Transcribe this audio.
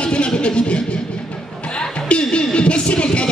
Tana da 500. Festival ta.